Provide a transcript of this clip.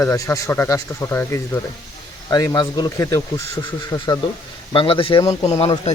যায় 700 টাকা 800 টাকা কেজি ধরে। আর এই মাছগুলো খেতেও খুব সুস্বাদু। বাংলাদেশে এমন কোনো মানুষ নাই।